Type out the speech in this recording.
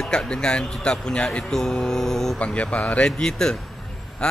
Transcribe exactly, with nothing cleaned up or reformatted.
Dekat dengan kita punya itu panggil apa, radiator.